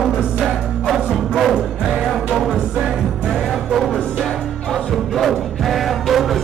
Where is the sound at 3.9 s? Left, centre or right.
Centre.